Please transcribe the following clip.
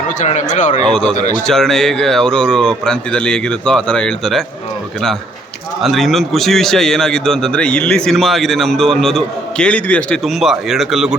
ಉಚ್ಚಾರಣೆ ಮೇಲೆ ಅವ್ರು. ಹೌದೌದು, ಉಚ್ಚಾರಣೆ ಹೇಗೆ ಅವರವರು ಪ್ರಾಂತ್ಯದಲ್ಲಿ ಹೇಗಿರುತ್ತೋ ಆ ಥರ ಹೇಳ್ತಾರೆ, ಓಕೆನಾ? ಅಂದ್ರೆ ಇನ್ನೊಂದು ಖುಷಿ ವಿಷಯ ಏನಾಗಿದ್ದು ಅಂತಂದ್ರೆ, ಇಲ್ಲಿ ಸಿನಿಮಾ ಆಗಿದೆ ನಮ್ಮದು ಅನ್ನೋದು ಕೇಳಿದ್ವಿ ಅಷ್ಟೇ. ತುಂಬ ಎಡಕಲ್ಲು.